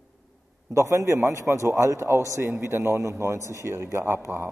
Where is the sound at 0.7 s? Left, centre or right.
Right.